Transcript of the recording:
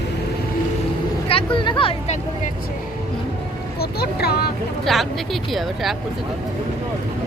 ট্রাকগুলো দেখো, ট্রাকগুলো যাচ্ছে, কত ট্রাক। ট্রাক দেখে কি হবে, ট্রাক করতে।